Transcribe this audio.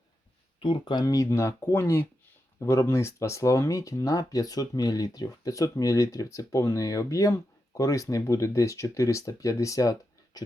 Турка мідна коні виробництва Славмідь на 500 мл. 500 мл – це повний об'єм, корисний буде десь 450.